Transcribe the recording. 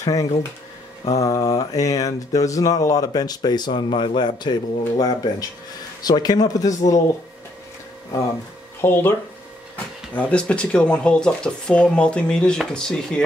Tangled, and there's not a lot of bench space on my lab table or lab bench. So I came up with this little holder. This particular one holds up to 4 multimeters, you can see here.